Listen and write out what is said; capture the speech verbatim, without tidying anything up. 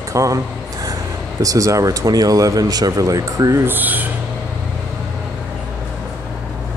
Com. This is our twenty eleven Chevrolet Cruze.